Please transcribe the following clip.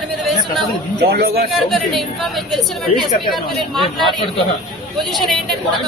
మీద వేస్తున్నాము. ఎస్పీ గారితో నేను ఇన్ఫార్మ్ తెలిసిన వెంటనే ఎస్పీ గారితో నేను మాట్లాడి పొజిషన్ ఏంటని కూడా.